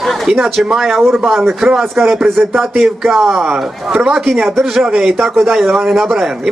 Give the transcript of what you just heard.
Inače, Maja Urban, hrvatska reprezentativka, prvakinja države i tako dalje, da vam ne nabrajam.